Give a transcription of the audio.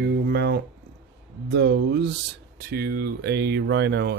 You mount those to a Rhino.